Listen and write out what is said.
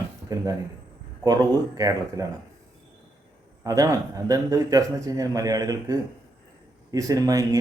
തെലുങ്കാനയിൽ, കുറവ് കേരളത്തിലാണ്. അതെന്ത് വ്യത്യാസം എന്ന് വെച്ച് കഴിഞ്ഞാൽ മലയാളികൾക്ക് ഈ സിനിമ.